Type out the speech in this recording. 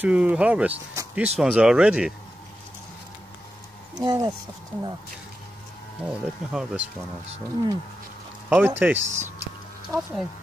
To harvest. These ones are ready. Yeah, they're soft enough. Oh, let me harvest one also. How it tastes? Lovely.